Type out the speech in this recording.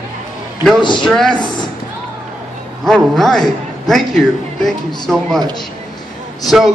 No stress. All right. Thank you. Thank you so much. So.